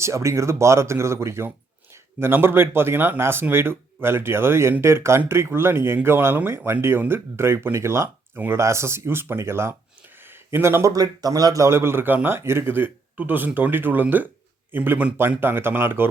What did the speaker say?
அப்படிங்கிறது பாரத்துங்கிறத குறிக்கும். இந்த நம்பர் பிளேட் பார்த்தீங்கன்னா nation wide validity, அதாவது என்டையர் கண்ட்ரிக்குள்ளே நீங்கள் எங்கே வேணாலுமே வண்டியை வந்து டிரைவ் பண்ணிக்கலாம், உங்களோட அசஸ் யூஸ் பண்ணிக்கலாம். இந்த நம்பர் பிளேட் தமிழ்நாட்டில் அவைலபிள் இருக்கான்னா இருக்குது. 2022லேருந்து இம்ப்ளிமெண்ட் பண்ணிட்டாங்க தமிழ்நாடு.